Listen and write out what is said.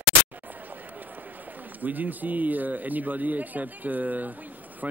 We didn't see anybody except.